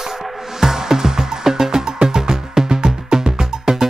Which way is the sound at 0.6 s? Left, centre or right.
Centre.